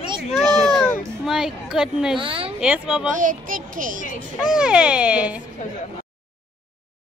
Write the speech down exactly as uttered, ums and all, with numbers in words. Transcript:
Oh, my goodness. Yes, Baba. It's a cake. Hey.